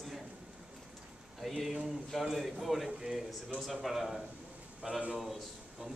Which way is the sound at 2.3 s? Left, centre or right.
Centre.